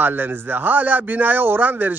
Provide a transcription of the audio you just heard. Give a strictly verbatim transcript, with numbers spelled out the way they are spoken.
Mahallemizde hala binaya oran verecek.